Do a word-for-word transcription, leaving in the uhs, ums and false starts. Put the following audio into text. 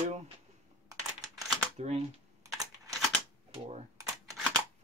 Two, three, four.